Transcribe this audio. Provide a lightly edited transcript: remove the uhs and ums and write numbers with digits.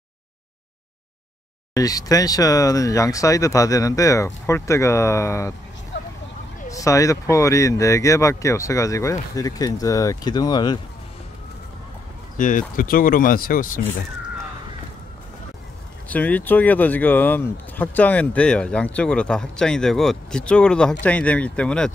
Extension은 양 사이드 다 되는데 폴대가 사이드 pole이 4개 밖에 없어 가지고요. 이렇게 이제 기둥을 두 쪽으로만 세웠습니다. 지금 이쪽에도 지금 확장은 돼요. 양쪽으로 다 확장이 되고 뒤쪽으로도 확장이 되기 때문에.